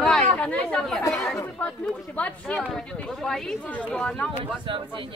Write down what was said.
Она если вы подключите, вообще будет. Вы боитесь, что она у вас.